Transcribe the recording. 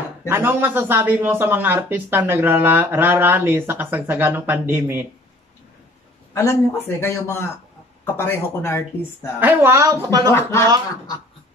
Anong masasabi mo sa mga artista nagrarally sa kasagsagan ng pandemic? Alam niyo kasi, kayo mga kapareho ko na artista. Ay, wow! Kapalok ko!